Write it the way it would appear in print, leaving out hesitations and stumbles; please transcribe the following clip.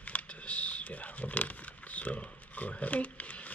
This, yeah, we'll do it. So go ahead. Okay.